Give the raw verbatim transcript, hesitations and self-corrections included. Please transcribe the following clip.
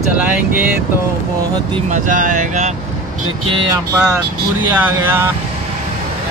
चलाएंगे तो बहुत ही मज़ा आएगा। देखिए यहाँ पर पूरी आ गया।